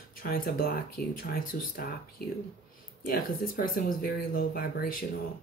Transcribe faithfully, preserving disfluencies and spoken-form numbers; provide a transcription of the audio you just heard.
Trying to block you, trying to stop you. Yeah, because this person was very low vibrational.